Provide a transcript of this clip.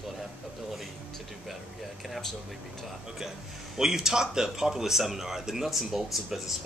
That have ability to do better. Yeah, it can absolutely be taught. Okay. Well, you've taught the popular seminar, The Nuts and Bolts of Business.